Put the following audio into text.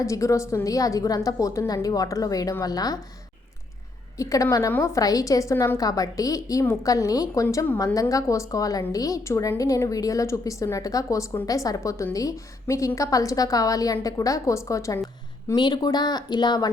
జిగురు వస్తుంది, ఆ జిగురు అంతా పోతుందండి వాటర్లో వేయడం వల్ల. ఇక్కడ మనము ఫ్రై చేస్తున్నాం కాబట్టి ఈ ముక్కల్ని కొంచెం మందంగా కోసుకోవాలండి. చూడండి, నేను వీడియోలో చూపిస్తున్నట్టుగా కోసుకుంటే సరిపోతుంది. మీకు ఇంకా పలుచగా కావాలి అంటే కూడా కోసుకోవచ్చండి. మీరు కూడా ఇలా.